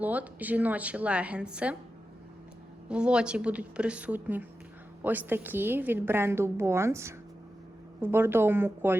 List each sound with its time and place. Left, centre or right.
0.0 s a woman's voice: centre
2.9 s a woman's voice: centre